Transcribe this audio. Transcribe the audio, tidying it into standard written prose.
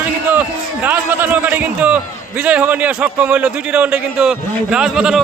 কিন্তু রাজমাতা নৌকাটি কিন্তু বিজয় হওয়া নিয়ে সক্ষম হইল। দুটি রাউন্ডে কিন্তু রাজমাতা।